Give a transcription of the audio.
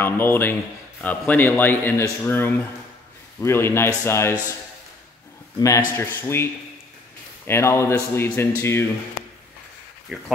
Molding, plenty of light in this room. Really nice size master suite. And all of this leads into your